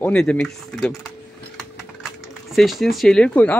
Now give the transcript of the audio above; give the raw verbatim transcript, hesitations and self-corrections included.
O ne demek istedim. Seçtiğiniz şeyleri koyun.